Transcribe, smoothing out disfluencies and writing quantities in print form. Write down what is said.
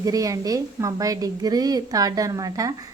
Degree అండి. మా అబ్బాయి డిగ్రీ థర్డ్ అనమాట.